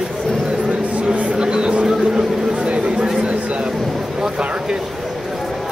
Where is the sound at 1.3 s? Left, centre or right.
Right.